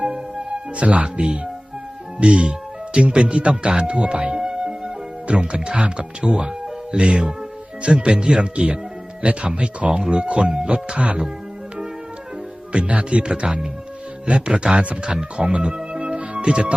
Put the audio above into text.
สลากดี ดีจึงเป็นที่ต้องการทั่วไป ตรงกันข้ามกับชั่ว เลว ซึ่งเป็นที่รังเกียจและทำให้ของหรือคนลดค่าลง เป็นหน้าที่ประการหนึ่งและประการสำคัญของมนุษย์ ที่จะต้อง